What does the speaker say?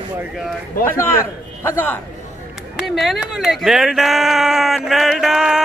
हजार हजार नहीं, मैंने तो लेके। Well done, well done.